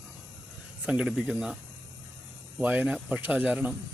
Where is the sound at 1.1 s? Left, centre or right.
Centre.